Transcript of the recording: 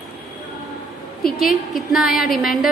ठीक है, कितना आया रिमाइंडर?